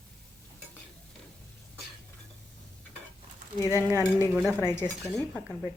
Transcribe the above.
ఈ విధంగా అన్నీ కూడా ఫ్రై చేసుకొని పక్కన పెట్టు.